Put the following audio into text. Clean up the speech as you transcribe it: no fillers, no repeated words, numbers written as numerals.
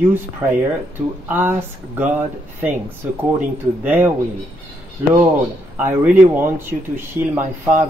Use prayer to ask God things according to their will. Lord, I really want you to heal my father.